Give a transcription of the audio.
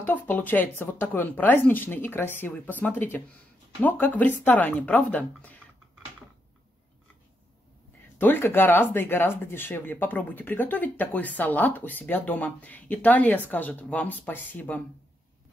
Готов. Получается вот такой он праздничный и красивый. Посмотрите, но как в ресторане, правда? Только гораздо и гораздо дешевле. Попробуйте приготовить такой салат у себя дома. Италия скажет вам спасибо.